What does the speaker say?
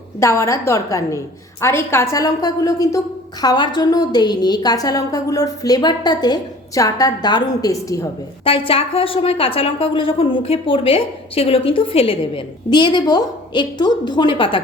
দেওয়ার আর দরকার নেই। আর এই কাঁচা লঙ্কাগুলো কিন্তু খাওয়ার জন্য দেইনি, এই কাঁচা লঙ্কাগুলোর ফ্লেভারটাতে চাটা দারুণ টেস্টি হবে। তাই চা খাওয়ার সময় কাঁচা লঙ্কাগুলো যখন মুখে পড়বে সেগুলো কিন্তু ফেলে দেবেন। দিয়ে দেব একটু ধনে পাতা।